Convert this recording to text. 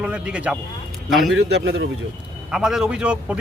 দিকে যাব। কার বিরুদ্ধে আপনাদের অভিযোগ? আমাদের অভিযোগ।